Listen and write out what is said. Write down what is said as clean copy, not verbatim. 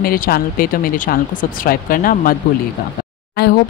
मेरे चैनल पे तो मेरे चैनल को सब्सक्राइब करना मत भूलिएगा। I hope.